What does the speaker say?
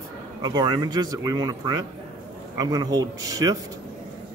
Of our images that we want to print. I'm going to hold Shift.